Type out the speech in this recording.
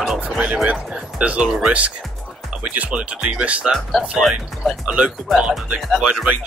Not familiar with, there's a lot of risk, and we just wanted to de-risk that and find a local partner that can provide a range.